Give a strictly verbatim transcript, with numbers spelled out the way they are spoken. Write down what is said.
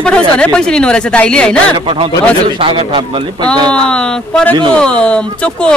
पठाउँछु भनेर पैसा लिनु रहेछ दाइले होइन। पठाउँछ सागर थापाले पैसा परेको चोकको।